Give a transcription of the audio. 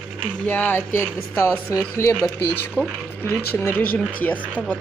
Я опять достала свою хлебопечку. Включен режим теста. Вот.